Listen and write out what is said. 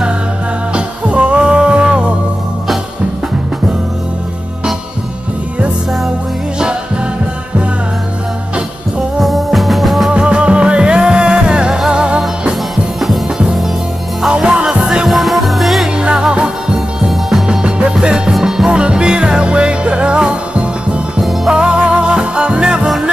Oh, yes, I will. Oh, yeah. I wanna say one more thing now. If it's gonna be that way, girl. Oh, I never.